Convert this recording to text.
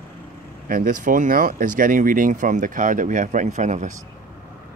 And this phone now is getting reading from the car that we have right in front of us.